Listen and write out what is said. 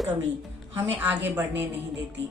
कमी हमें आगे बढ़ने नहीं देती।